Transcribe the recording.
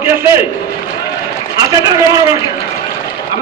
কি আছে? আছে তেনেকুৱা মানুহ?